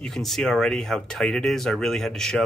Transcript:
You can see already how tight it is. I really had to shove.